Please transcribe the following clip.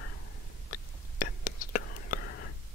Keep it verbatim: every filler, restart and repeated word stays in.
And stronger.